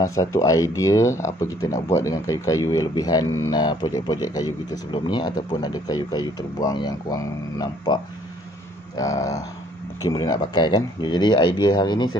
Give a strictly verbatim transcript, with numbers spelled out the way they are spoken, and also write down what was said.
Satu idea apa kita nak buat dengan kayu-kayu yang lebihan uh, projek-projek kayu kita sebelum ni, ataupun ada kayu-kayu terbuang yang kurang nampak, uh, mungkin boleh nak pakai kan. Jadi idea hari ni saya